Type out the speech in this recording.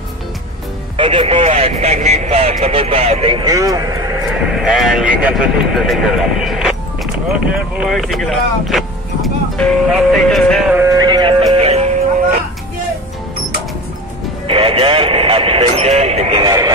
Roger, forward, tag me starboard bow, thank you. And you can proceed to single up. Roger, forward, single up. Up station, sir, picking up the flight. Roger, up station, picking up.